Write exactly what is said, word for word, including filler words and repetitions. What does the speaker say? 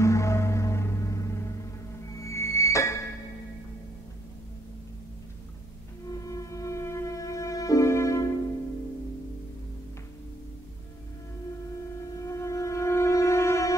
(no speech)